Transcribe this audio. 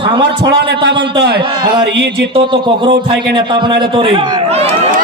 हमर छोड़ा नेता बनता है, अगर ये जीतो तो ककरो उठाई के नेता बना देतो रे।